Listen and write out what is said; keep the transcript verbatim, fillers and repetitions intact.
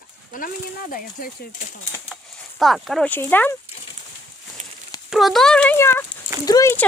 Вона мені треба, я для цього писала. Так, коротше, йдемо. Продовження в другій.